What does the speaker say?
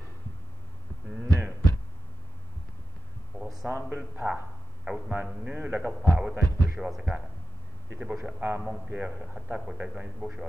Ne ressemble pas. ئەوتمان ne لەگەڵ pas، ئەوە توانیت لە شێوازەکانە. ئیتر بۆ à mon père هەتا کۆتایی توانیت بۆ شێواز.